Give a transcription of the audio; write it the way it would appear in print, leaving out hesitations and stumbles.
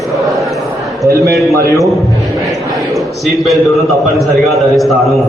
Helmet మరియు seat బెల్ట్ను తప్పనిసరిగా ధరిస్తాను.